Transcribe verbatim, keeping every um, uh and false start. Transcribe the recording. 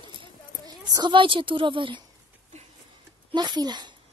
Schowajcie tu rowery. Na chwilę.